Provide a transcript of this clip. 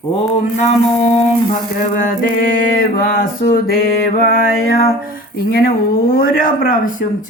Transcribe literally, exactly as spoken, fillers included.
ഓം നമോ ഭഗവതേ വാസുദേവായ. ഇങ്ങനെ ഓരോ പ്രാവശ്യവും.